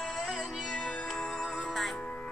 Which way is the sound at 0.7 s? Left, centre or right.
Left.